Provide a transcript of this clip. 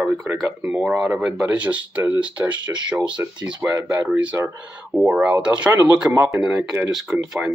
Probably could have gotten more out of it, but it just, this test just shows that these batteries are wore out. I was trying to look them up and then I just couldn't find.